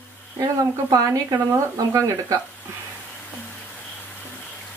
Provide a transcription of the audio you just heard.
ഇനി നമുക്ക് പാനി കിടന്നത് നമുക്കങ്ങ് എടുക്കാം.